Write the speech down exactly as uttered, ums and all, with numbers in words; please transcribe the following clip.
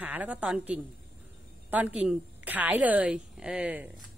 าแล้วก็ตอนกิ่ง ตอนกิ่งขายเลย เออ